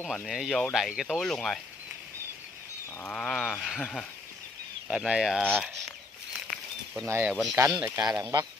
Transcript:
Mình vô đầy cái túi luôn rồi. Bên này bên cánh đại ca đang bắt.